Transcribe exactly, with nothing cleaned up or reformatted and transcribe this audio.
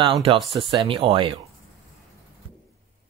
Amount of sesame oil.